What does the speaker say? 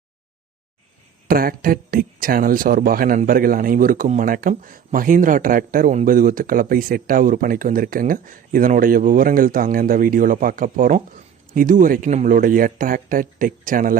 Tractor tech channel சார்பாக நண்பர்கள் அனைவருக்கும் வணக்கம். மஹிந்திரா டிராக்டர் 9 கொத்து கலப்பை செட்டாக விற்பனைக்கு வந்திருக்குங்க. இதனுடைய விவரங்கள் தாங்க இந்த வீடியோவில் பார்க்க போகிறோம். இதுவரைக்கும் நம்மளுடைய டிராக்டர் டெக் சேனலை